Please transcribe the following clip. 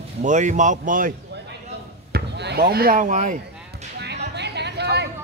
11-10. Bóng ra ngoài.